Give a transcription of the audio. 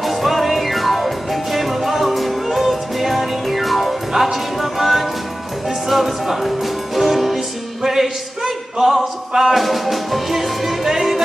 Was funny, you came along, you moved me, honey. I changed my mind, this love is fine. Goodness and gracious, great balls of fire. Kiss me, baby.